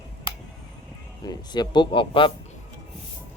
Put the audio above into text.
นี่เสียบปุ๊บออกปั๊บ